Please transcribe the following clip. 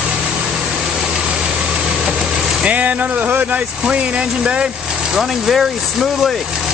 And under the hood, nice clean engine bay, running very smoothly.